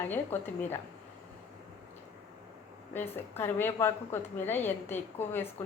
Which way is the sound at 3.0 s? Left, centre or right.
Centre.